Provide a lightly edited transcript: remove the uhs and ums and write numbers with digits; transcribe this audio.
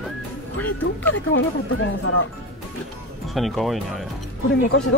これどっかで買わなかった、このお皿。確かに可愛いね、あれ。これ昔。